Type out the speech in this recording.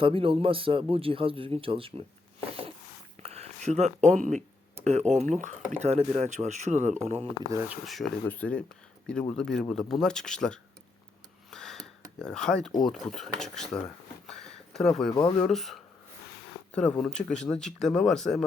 Stabil olmazsa bu cihaz düzgün çalışmıyor. Şurada 10 ohmluk bir tane direnç var. Şurada da 10 ohmluk bir direnç var. Şöyle göstereyim. Biri burada, biri burada. Bunlar çıkışlar. Yani high output çıkışları. Trafoyu bağlıyoruz. Trafonun çıkışında cikleme varsa hemen.